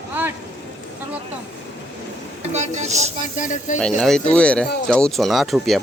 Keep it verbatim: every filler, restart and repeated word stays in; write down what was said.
આઠ સર્વોત્તમ. ભાઈ, નવી તુવેર ચૌદસો ને આઠ રૂપિયા.